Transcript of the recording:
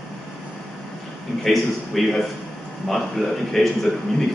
In cases where you have multiple applications that communicate.